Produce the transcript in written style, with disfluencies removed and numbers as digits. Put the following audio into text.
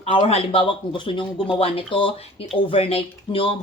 Hour, halimbawa kung gusto nyo gumawa nito, i-overnight nyo.